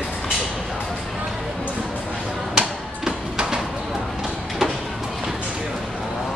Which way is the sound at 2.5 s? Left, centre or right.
Centre.